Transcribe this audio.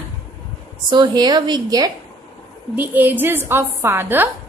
So here we get the ages of father.